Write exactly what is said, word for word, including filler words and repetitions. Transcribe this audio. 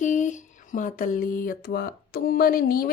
ಮಾತಲ್ಲಿ ಅಥವಾ ತುಂಬಾ ನೀವೇ.